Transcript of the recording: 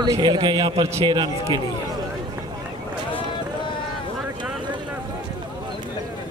खेल गए यहाँ पर 6 रन के लिए।